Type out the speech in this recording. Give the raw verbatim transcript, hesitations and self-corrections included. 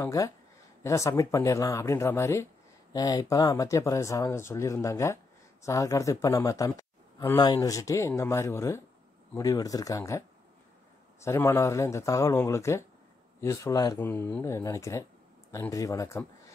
அவங்க இதை சப்மிட் பண்ணிடலாம் அப்படின்ற மாதிரி இப்போ தான் மத்திய பிரதேச அரசாங்கம் சொல்லியிருந்தாங்க. ஸோ அதுக்கடுத்து இப்போ நம்ம தமிழ் அண்ணா யூனிவர்சிட்டி இந்த மாதிரி ஒரு முடிவு எடுத்திருக்காங்க. சரி மாணவர்களே, இந்த தகவல் உங்களுக்கு யூஸ்ஃபுல்லாக இருக்கும்னு நினைக்கிறேன். நன்றி, வணக்கம்.